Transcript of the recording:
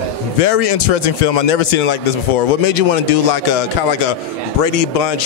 Very interesting film. I've never seen it like this before. What made you want to do like a kind of like a Brady Bunch